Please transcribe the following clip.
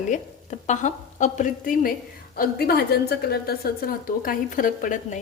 तर पहा, अप्रतिम आहे. अगदी भाज्यांचा कलर तसाच राहतो, काही फरक पडत नाही.